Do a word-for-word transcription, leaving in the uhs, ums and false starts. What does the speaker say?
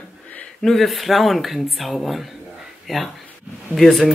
Nur wir Frauen können zaubern. Ja. Wir sind